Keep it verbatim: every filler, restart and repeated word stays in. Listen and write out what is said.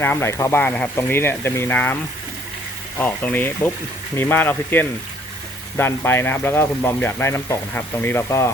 น้ำไหลเข้าบ้านนะครับ ตรงนี้เนี่ยจะมีน้ำ ออกตรงนี้ปุ๊บมีม่านออกซิเจน ดันไปนะครับ แล้วก็คุณบอมอยากได้น้ำตกนะครับ ตรงนี้เราก็